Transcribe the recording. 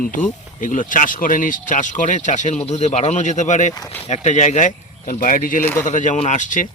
কিন্তু এগুলো চাষ করে, চাষের মধ্যে দিয়ে বাড়ানো যেতে পারে একটা জায়গায়, কারণ বায়োডিজেলের কথাটা যেমন আসছে।